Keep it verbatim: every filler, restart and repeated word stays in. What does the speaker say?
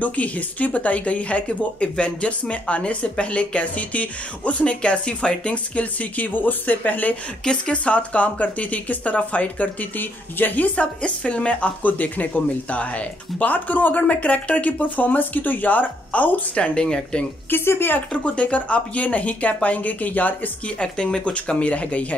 की हिस्ट्री बताई गई है कि वो एवेंजर्स में आने से पहले कैसी थी, उसने कैसी फाइटिंग स्किल सीखी, वो उससे पहले किसके साथ काम करती थी, किस तरह फाइट करती थी, यही सब इस फिल्म में आपको देखने को मिलता है। बात करूं अगर मैं करेक्टर की परफॉर्मेंस की तो यार आउटस्टैंडिंग एक्टिंग, किसी भी एक्टर को देखकर आप ये नहीं कह पाएंगे कि यार इसकी एक्टिंग में कुछ कमी रह गई है।